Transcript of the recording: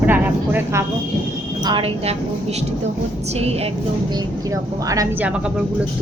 আরাম করে খাবো। আর এই দেখো বৃষ্টি তো হচ্ছেই, একদম মেঘ কীরকম। আর আমি জামা কাপড়গুলো।